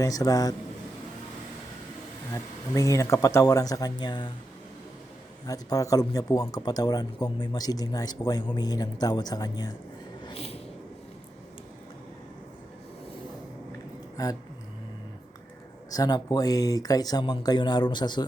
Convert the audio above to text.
Sa lahat. At humingi ng kapatawaran sa kanya. At ipakakaloob niya po ang kapatawaran kung may masiding nais po kayong humingi ng tawad sa kanya. At sana po ay kahit saan man kayo naroon sa